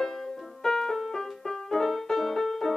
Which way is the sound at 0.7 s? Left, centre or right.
Centre.